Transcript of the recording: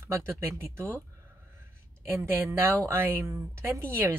Magto 22. And then now I'm 20 years.